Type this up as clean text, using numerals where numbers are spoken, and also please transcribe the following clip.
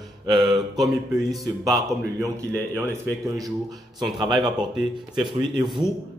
Comme il peut, il se bat comme le lion qu'il est et on espère qu'un jour, son travail va porter ses fruits. Et vous,